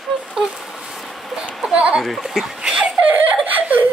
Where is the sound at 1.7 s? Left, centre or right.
Right.